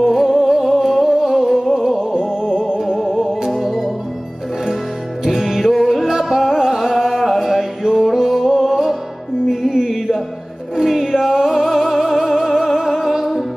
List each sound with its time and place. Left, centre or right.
0.0 s music: centre
2.0 s music: right
3.6 s music: centre
5.2 s music: centre
9.8 s music: centre